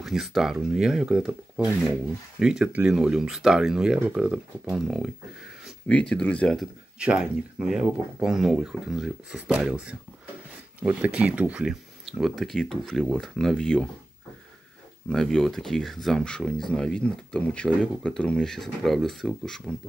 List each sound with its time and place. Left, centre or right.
0.0 s speech: centre
5.9 s speech: centre
7.0 s speech: centre
12.2 s speech: centre
15.0 s speech: centre